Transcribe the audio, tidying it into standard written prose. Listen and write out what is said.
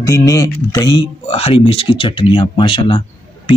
पुदीने, दही, हरी मिर्च की चटनी आप माशाल्लाह।